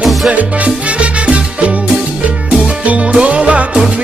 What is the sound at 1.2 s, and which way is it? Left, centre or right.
Music, right.